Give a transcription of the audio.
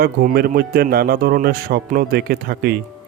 ঘুমের মধ্যে নানা ধরনের স্বপ্ন দেখে থাকি।